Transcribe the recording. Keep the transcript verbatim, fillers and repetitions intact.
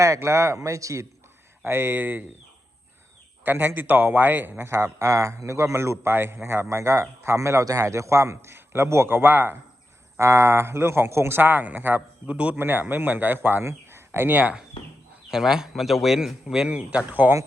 กแล้วไม่ฉีด ไอ กันแท้งติดต่อไว้นะครับ อ่า นึกว่ามันหลุดไปนะครับ มันก็ทำให้เราจะหายใจคว่ำแล้วบวกกับว่า อ่า เรื่องของโครงสร้างนะครับ ดูดๆมันเนี่ยไม่เหมือนกับไอ้ขวัญ ไอเนี่ย เห็นไหมมันจะเว้นเว้นจากท้อง